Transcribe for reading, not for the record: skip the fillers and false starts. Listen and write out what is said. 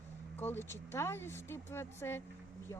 Коли читаєш ти про це в